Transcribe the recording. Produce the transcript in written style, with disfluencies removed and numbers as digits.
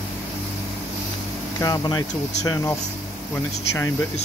Carbonator will turn off when its chamber is